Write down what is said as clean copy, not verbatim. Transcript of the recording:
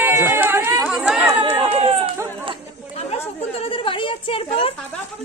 আমরা শকুন্তলাদের বাড়ি যাচ্ছি এরপর।